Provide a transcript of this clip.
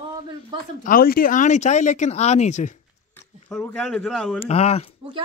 उल्टी आनी चाहिए लेकिन आ नहीं चाहिए। पर वो क्या नहीं। हाँ।